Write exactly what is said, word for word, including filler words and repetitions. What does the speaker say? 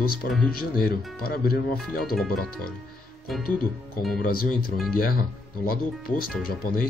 Mudou-se para o Rio de Janeiro para abrir uma filial do laboratório. Contudo, como o Brasil entrou em guerra, no lado oposto ao japonês,